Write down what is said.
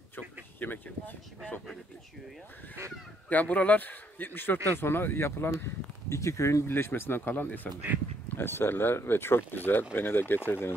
Çok yemek yedik, sohbet ettik. Yani buralar 74'ten sonra yapılan iki köyün birleşmesinden kalan eserler. Eserler ve çok güzel. Beni de getirdiniz.